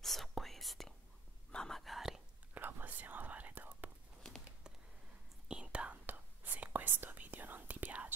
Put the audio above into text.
Su questi, ma magari lo possiamo fare dopo. Intanto, se questo video non ti piace,